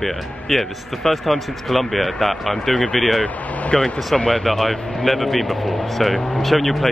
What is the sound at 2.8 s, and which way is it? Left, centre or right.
Speech, left.